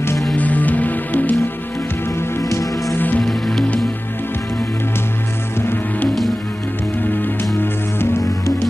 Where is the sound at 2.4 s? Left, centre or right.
Left.